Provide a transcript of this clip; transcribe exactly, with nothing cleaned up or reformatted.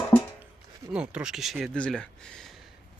Ну, трошки ще є дизеля.